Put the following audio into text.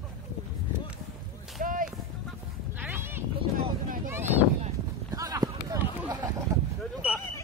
大丈夫か。